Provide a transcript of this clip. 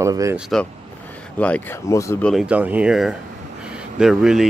Of it and stuff. Like most of the buildings down here, they're really